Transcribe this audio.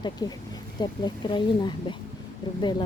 Таких теплих країнах би робила.